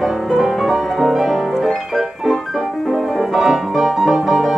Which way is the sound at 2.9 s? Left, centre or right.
Centre.